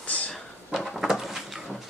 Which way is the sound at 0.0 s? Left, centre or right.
Left.